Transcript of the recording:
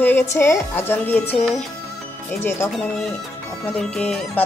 হয়ে গেছে, আজান দিয়েছে। এই যে তখন আমি আপনাদেরকে।